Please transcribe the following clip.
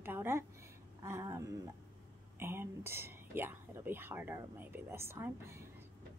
About it. And yeah, it'll be harder maybe this time.